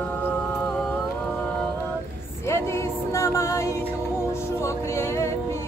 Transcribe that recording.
Sjedi s nama i dušu okrijepi.